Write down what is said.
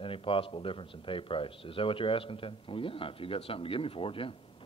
Any possible difference in pay price. Is that what you're asking, Ted? Well, yeah, if you got something to give me for it, yeah.